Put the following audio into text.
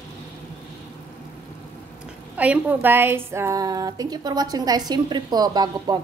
Ayan po guys, thank you for watching guys. Siyempre po, bago po.